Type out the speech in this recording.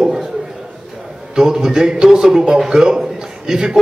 Todo deitou sobre o balcão e ficou.